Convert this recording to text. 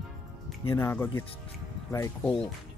You know, go get like, oh,